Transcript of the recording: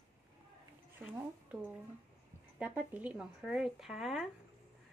So, mao to. Dapat dili mang hurt, ha?